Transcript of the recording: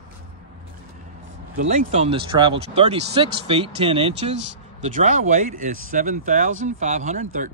The length on this travel, 36 feet 10 inches. The dry weight is 7,513.